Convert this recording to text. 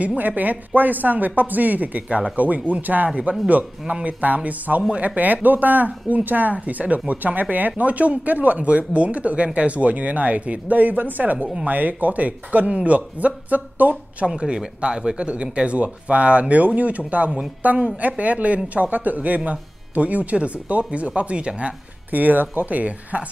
90 FPS. Quay sang với PUBG thì kể cả là cấu hình Ultra thì vẫn được 58 đến 60 FPS. Dota Ultra thì sẽ được 100 FPS. Nói chung kết luận với bốn cái tựa game casual như thế này thì đây vẫn sẽ là một máy có thể cân được rất rất tốt trong cái thời điểm hiện tại với các tựa game casual. Và nếu như chúng ta muốn tăng FPS lên cho các tựa game tối ưu chưa thực sự tốt, ví dụ PUBG chẳng hạn, thì có thể hạ.